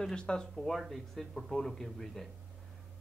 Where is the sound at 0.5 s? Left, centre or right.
Centre.